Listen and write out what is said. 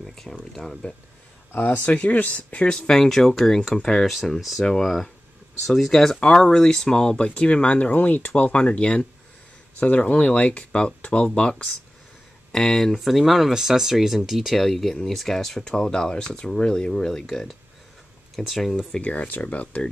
The camera down a bit. So here's FangJoker in comparison. So these guys are really small, but keep in mind they're only 1,200 yen, so they're only like about 12 bucks. And for the amount of accessories and detail you get in these guys for $12, that's really, really good, considering the figure arts are about 30.